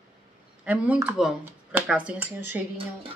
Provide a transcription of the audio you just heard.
É muito bom, por acaso, tem assim um cheirinho.